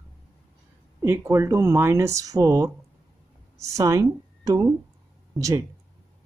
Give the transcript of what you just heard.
Equal to minus 4 sine 2z.